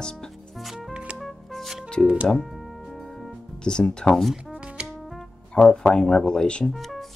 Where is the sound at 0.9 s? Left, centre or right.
Right.